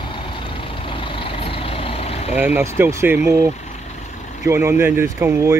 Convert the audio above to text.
And I'm still seeing more join on the end of this convoy.